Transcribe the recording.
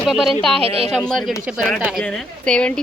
रुपयापर्यंत आहेत, 100-150 पर्यंत आहेत. 70.